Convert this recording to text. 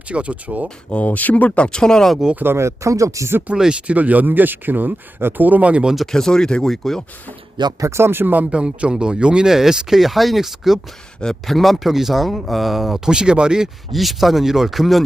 입지가 좋죠. 신불당 천안하고 그 다음에 탕정 디스플레이 시티를 연계시키는 도로망이 먼저 개설이 되고 있고요. 약 130만 평 정도 용인의 SK 하이닉스급 100만 평 이상 도시개발이 24년 1월 금년